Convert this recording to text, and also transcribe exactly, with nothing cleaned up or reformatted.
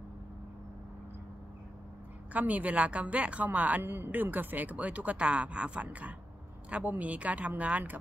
เขามีเวลาก็แวะเข้ามาอันดื่มกาแฟกับเอ้ยตุ๊กตาผาฝันค่ะ ถ้าบ่มีก็ทำงานค่ะ